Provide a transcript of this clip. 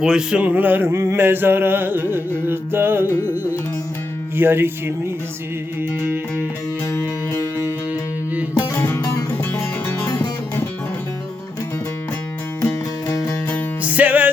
Koysunlar mezara da yar ikimizi. Seven.